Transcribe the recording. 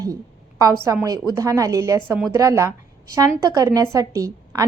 पावसामुळे उधाण आलेल्या समुद्राला शांत करण्यासाठी.